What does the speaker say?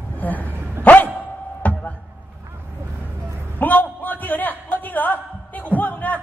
เฮ้ย อะไรวะ มึงเอาจริงเหรอเนี่ยมึงเอาจริงเหรอ นี่กูพูดมึงนะ